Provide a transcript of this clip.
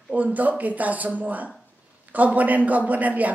untuk kita semua. Komponen-komponen yang